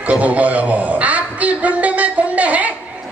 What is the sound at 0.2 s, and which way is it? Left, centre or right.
A man's voice, right.